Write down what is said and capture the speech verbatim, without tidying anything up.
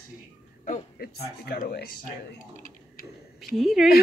Oh, it's it got away. Peter, you